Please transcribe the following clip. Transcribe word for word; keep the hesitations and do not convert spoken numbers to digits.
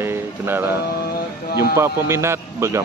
Kenara. Jumpa peminat bergambar.